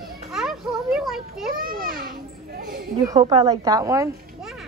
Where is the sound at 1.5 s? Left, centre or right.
Right.